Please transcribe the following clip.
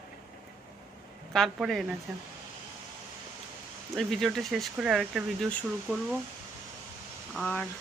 তারপরে এনেছে। এই ভিডিওটা শেষ করে আরেকটা ভিডিও শুরু করব। আর।